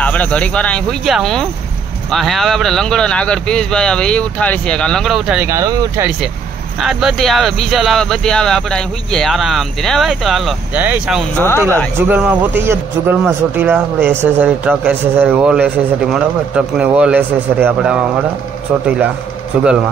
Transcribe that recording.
આપણે ઘડીક વાર અહીં સુઈ ગયા. હું વાહે આવે આપણે લંગડો ને આગળ પિયુષભાઈ આવે, એ ઉઠાડી છે, કાં લંગડો ઉઠાડી, કાં રવિ ઉઠાડી છે. આ બધી આવે, બીજલ આવે, બધી આવે. આપણે અહીં સુઈ ગયા આરામથી ને ભાઈ. તો હાલો, જય સાઉન્ડ. ચોટીલા જુગલમાં પહોંચી ગયા. જુગલમાં ચોટીલા આપણે accessory, truck accessory, all accessory મળે ભાઈ. ટ્રકની ઓલ એસેસરી આપણે આમાં મળે ચોટીલા જુગલમાં.